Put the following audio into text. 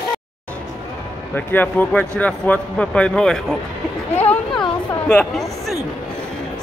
Daqui a pouco vai tirar foto com o Papai Noel. Eu não, tá? Vai sim.